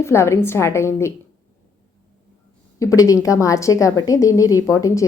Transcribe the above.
Flowering start అయింది. ఇప్పుడు ఇది ఇంకా మార్చే కాబట్టి దీన్ని రీపాటింగ్.